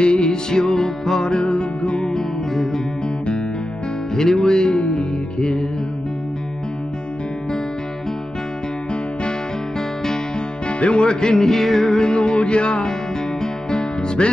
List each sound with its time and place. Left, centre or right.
0.0 s music: left
0.5 s music: centre; by 2.0 s left
2.0 s music: centre
4.1 s music: centre
10.8 s music: left